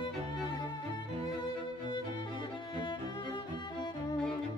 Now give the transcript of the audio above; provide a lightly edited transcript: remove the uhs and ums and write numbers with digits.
(no speech)